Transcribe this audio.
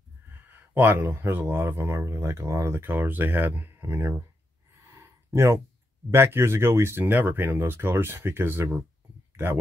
Well, I don't know. There's a lot of them. I really like a lot of the colors they had. I mean, they were, you know, back years ago, we used to never paint them those colors because they were that